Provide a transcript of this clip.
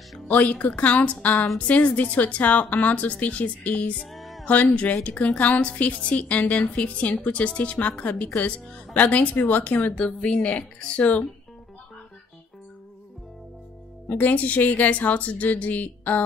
Or you could count, since the total amount of stitches is 100, you can count 50 and then 50 and put your stitch marker, because we are going to be working with the V-neck. So I'm going to show you guys how to do the